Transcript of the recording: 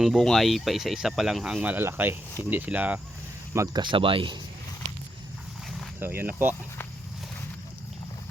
Bunga ay pa isa-isa pa lang ang malalaki, hindi sila magkasabay. So yan na po.